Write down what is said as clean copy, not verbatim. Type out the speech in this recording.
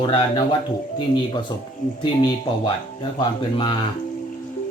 ราณวัตถุที่มีประวัติและความเป็นมา